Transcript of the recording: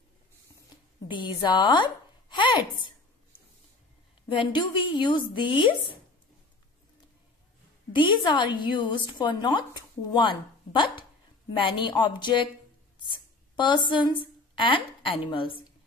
These are hats. When do we use these? These are used for not one but many objects, persons and animals.